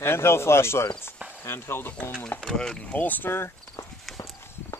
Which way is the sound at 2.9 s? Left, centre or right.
Left.